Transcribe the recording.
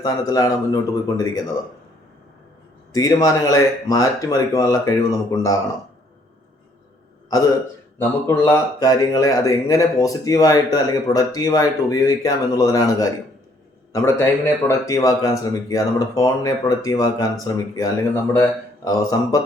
അടിസ്ഥാനത്തിലാണ് മുന്നോട്ട് പോയിക്കൊണ്ടിരിക്കുന്നത്. തീരുമാനങ്ങളെ മാറ്റിമറിക്കുവാനുള്ള കഴിവ് നമുക്കുണ്ടാകണം. അത് നമുക്കുള്ള കാര്യങ്ങളെ അത് എങ്ങനെ പോസിറ്റീവായിട്ട് അല്ലെങ്കിൽ പ്രൊഡക്റ്റീവായിട്ട് ഉപയോഗിക്കാം എന്നുള്ളതിലാണ് കാര്യം. നമ്മുടെ ടൈമിനെ പ്രൊഡക്റ്റീവാക്കാൻ ശ്രമിക്കുക, നമ്മുടെ ഫോണിനെ പ്രൊഡക്റ്റീവാക്കാൻ ശ്രമിക്കുക, അല്ലെങ്കിൽ നമ്മുടെ സമ്പത്ത്.